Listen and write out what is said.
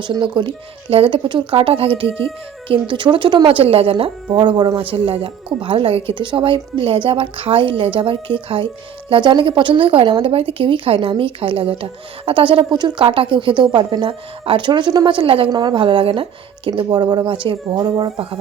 পছন্দ করি। লেজাতে প্রচুর কাঁটা থাকে ঠিকই, কিন্তু ছোটো ছোটো মাছের লেজা না, বড় বড় মাছের লেজা খুব ভালো লাগে খেতে। সবাই লেজা আবার খায়, লেজা আবার কে খায়? লেজা অনেকে পছন্দই করে না, আমাদের বাড়িতে কেউই খায় না, আমিই খাই লেজাটা। আর তাছাড়া প্রচুর কাঁটা, কেউ খেতেও পারবে না। আর ছোটো ছোটো মাছের লেজাগুলো আমার ভালো লাগে না, কিন্তু বড় বড় মাছের বড় বড় পাখা।